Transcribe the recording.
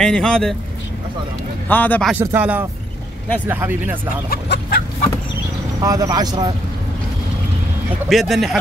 عيني هذا ب 10,000. نزله حبيبي نزله، هذا أخوي هذا ب 10. بيت ذني.